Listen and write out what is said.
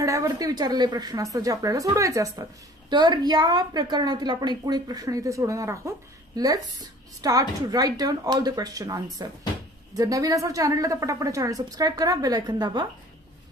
धड्यावरती विचारलेले प्रश्न असतात जे आपल्याला सोडवायचे असतात. तर या प्रकरणातील आपण एकूण एक प्रश्न इथे सोडवणार आहोत. Let's start to write down all the question answer. जर नवीन असाल चॅनलला तर पटापट चॅनल सबस्क्राईब करा, बेल आयकन दाबा.